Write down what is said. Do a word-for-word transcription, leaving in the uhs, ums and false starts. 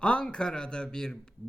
Ankara'da bir